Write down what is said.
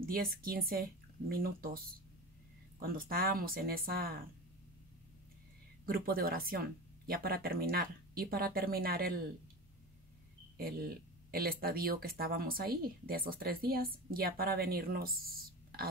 10, 15 minutos cuando estábamos en ese grupo de oración, ya para terminar, y para terminar el estadio que estábamos ahí de esos 3 días, ya para venirnos.